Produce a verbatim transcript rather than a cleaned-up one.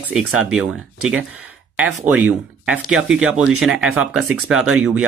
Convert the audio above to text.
एक साथ दिए हुए हैं, ठीक है। एफ और यू, एफ की आपकी क्या पोजीशन है, एफ आपका सिक्स पे आता है और यू भी।